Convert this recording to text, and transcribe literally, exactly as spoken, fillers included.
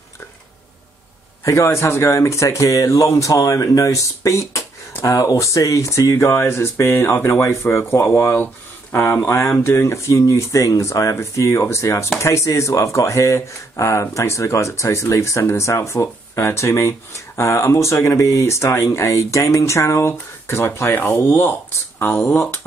Hey guys, how's it going? Mickey Tech here. Long time no speak uh, or see to you guys. It's been I've been away for quite a while. Um, I am doing a few new things. I have a few, obviously I have some cases, what I've got here. Uh, thanks to the guys at Totallee for sending this out for uh, to me. Uh, I'm also gonna be starting a gaming channel because I play a lot, a lot.